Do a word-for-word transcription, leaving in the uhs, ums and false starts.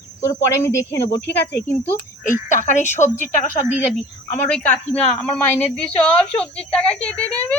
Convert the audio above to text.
তোর পরে আমি দেখে নেবো, ঠিক আছে? কিন্তু এই টাকার, এই সবজির টাকা সব দিয়ে যাবি। আমার ওই কাকিমা আমার মাইনে দিয়ে সব সবজির টাকা কেটে নেবে।